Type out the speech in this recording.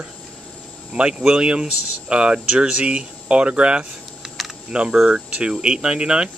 Mike Williams jersey autograph, number to 899.